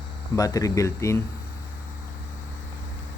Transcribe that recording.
Battery built-in.